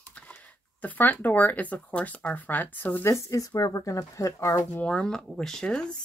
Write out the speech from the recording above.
The front door is, of course, our front. So this is where we're going to put our warm wishes.